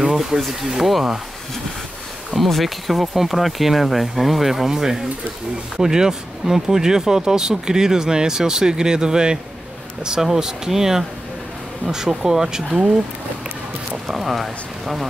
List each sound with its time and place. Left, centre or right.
0.0 s a sound: centre
0.4 s speech: centre
2.3 s speech: centre
14.0 s speech: centre